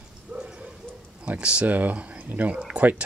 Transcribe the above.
Like so. You don't quite